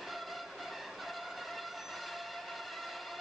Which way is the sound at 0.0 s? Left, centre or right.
Centre.